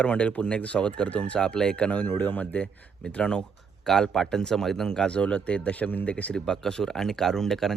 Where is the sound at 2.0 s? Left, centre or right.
Left.